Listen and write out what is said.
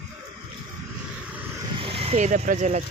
పేద ప్రజలకి.